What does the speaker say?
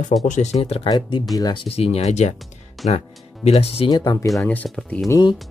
Fokus di sini terkait di bilah sisinya aja. Nah, bilah sisinya tampilannya seperti ini.